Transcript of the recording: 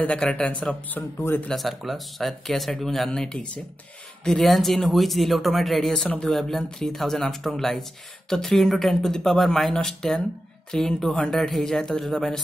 The correct answer option 2 ରେ ଥିଲା circular, शायद क्या साइड भी ମୁଁ ଜାଣିନାହିଁ ଠିକ ସେ। The range in which the electromagnetic radiation of the wavelength 3000 angstrom lies. ତ 3 into 10 to the power minus 10, 3 into 100 ହେଇଯାଏ, ତ minus।